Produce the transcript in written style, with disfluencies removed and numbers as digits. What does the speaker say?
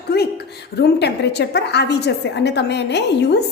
Quick room temperature પર આવી જશે અને તમે એને યુઝ.